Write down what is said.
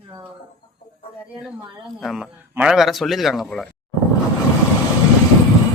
சரியான மழைங்க. ஆமாம், மழை வேற சொல்லியிருக்காங்க போல.